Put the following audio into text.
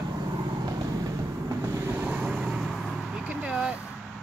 You can do it.